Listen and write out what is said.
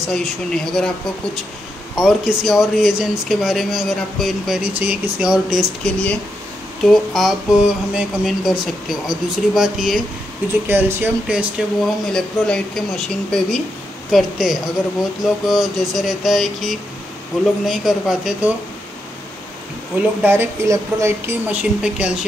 ऐसा इशू नहीं। अगर आपको कुछ और किसी और रिएजेंट्स के बारे में अगर आपको इंक्वायरी चाहिए किसी और टेस्ट के लिए तो आप हमें कमेंट कर सकते हो। और दूसरी बात ये कि जो कैल्शियम टेस्ट है वो हम इलेक्ट्रोलाइट के मशीन पे भी करते हैं। अगर बहुत लोग जैसे रहता है कि वो लोग नहीं कर पाते तो वो लोग डायरेक्ट इलेक्ट्रोलाइट की मशीन पे कैल्शियम।